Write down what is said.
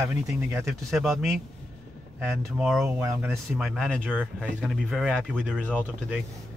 Have anything negative to say about me. And tomorrow when I'm gonna see my manager, he's gonna be very happy with the result of today.